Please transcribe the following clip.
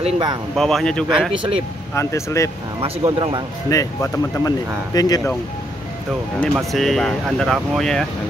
Bang. Bawahnya juga ya. Anti selip. Anti selip. Nah, masih gondrong, Bang. Nih buat teman-teman nih. Pinggir dong. Tuh, ini masih Under Armour ya.